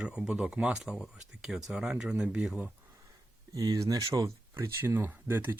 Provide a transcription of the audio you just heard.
Ободок масла, ось таке оце оранжеве набігло. І знайшов причину, де.